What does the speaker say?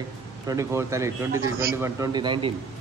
24, 30, 23, 21, 20, 19.